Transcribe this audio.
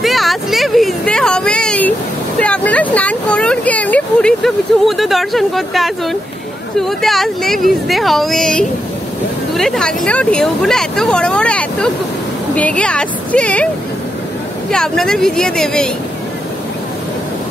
আসলে ভিজতে হবেই, তো আপনারা স্নান করুন কি এমনি পুরী তো সমুদ্র দর্শন করতে আসুন, সমুদ্রে আসলে ভিজতে হবেই। দূরে থাকলেও ঢেউগুলো এত বড় বড়, এত বেগে আসছে যে আপনাদের ভিজিয়ে দেবেই।